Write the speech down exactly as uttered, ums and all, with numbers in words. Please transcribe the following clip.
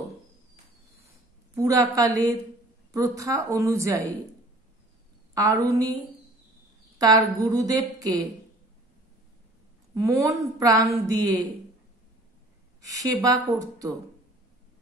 পুরাকালের প্রথা অনুযায়ী আরুণি তার গুরুদেবকে মন প্রাণ দিয়ে সেবা করত।